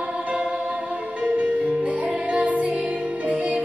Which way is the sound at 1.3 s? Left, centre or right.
Right.